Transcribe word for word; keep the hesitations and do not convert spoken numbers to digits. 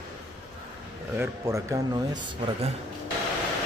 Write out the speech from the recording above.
A ver, por acá no es, por acá.